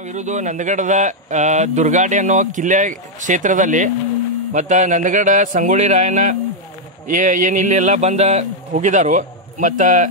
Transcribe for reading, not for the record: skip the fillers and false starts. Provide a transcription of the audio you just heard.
ಇರುವುದು ನಂದಗಡದ ದುರ್ಗಾಡಿ ಅನ್ನೋ ಕಿಲ್ಲೆ ಕ್ಷೇತ್ರದಲ್ಲಿ ಮತ್ತು ನಂದಗಡ ಸಂಗೊಳ್ಳಿ ರಾಯಣ್ಣ ಏನಿಲ್ಲಿ ಎಲ್ಲ ಬಂದ ಹೋಗಿದಾರು. ಮತ್ತು.